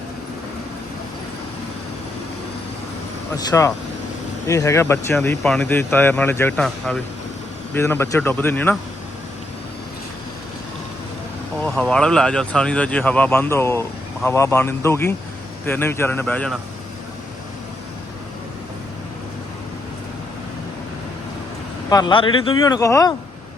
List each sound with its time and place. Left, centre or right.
3.3 s speech: centre
11.6 s speech: centre
21.8 s speech: centre